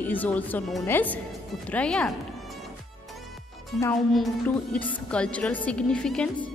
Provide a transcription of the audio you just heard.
Is also known as Uttarayan. Now move to its cultural significance.